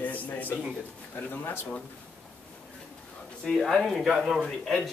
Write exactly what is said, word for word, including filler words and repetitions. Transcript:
Maybe. It's looking good. Better than last one. See, I haven't even gotten over the edge.